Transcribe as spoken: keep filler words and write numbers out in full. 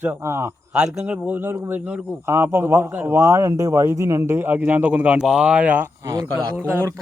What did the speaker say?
ആ. ആർക്കെങ്കിലും പോകുന്നവർക്കും വരുന്നവർക്കും. ആ, അപ്പം വാ- വാഴ ഉണ്ട്, വഴുതിനുണ്ട്. അത് ഞാൻ ഇതൊക്കെ ഒന്ന് കാണും. വാഴ, ആ, കൂർക്ക, കൂർക്ക. കൂർക്ക.